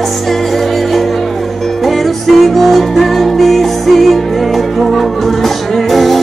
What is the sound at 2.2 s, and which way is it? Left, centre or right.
Music, centre.